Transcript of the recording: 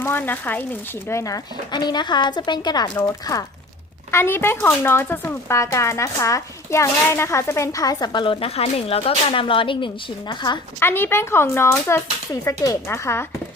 มอนนะคะ อีกหนึ่งชิ้นด้วยนะ อันนี้นะคะจะเป็นกระดาษโน้ตค่ะ อันนี้เป็นของน้องจากสมุทรปราการนะคะ อย่างแรกนะคะจะเป็นพายสับปะรดนะคะ1แล้วก็กาน้ำร้อนอีก1ชิ้นนะคะ อันนี้เป็นของน้องจากศรีสะเกษนะคะ